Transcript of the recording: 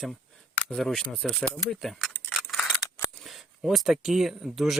Зручно це все робити. Ось такі дуже.